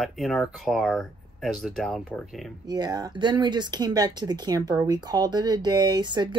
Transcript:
In our car as the downpour came. Yeah. Then we just came back to the camper. We called it a day, said